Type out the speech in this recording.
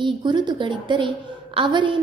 ಈ ಗುರುತುಗಳಿದ್ದರೆ ಅವರೇ.